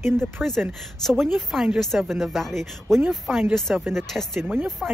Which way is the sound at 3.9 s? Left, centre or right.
Centre.